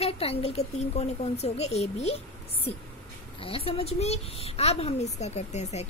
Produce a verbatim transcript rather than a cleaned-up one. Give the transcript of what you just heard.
है। ट्रायंगल के तीन कोने कौन से हो गए, A B C. आया समझ में? अब हम इसका करते हैं।